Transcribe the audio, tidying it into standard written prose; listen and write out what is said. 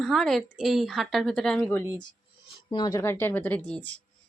হার এই হারটার ভেতরে আমি গলিয়েছি, নজরকাঠিটার ভেতরে দিয়েছি।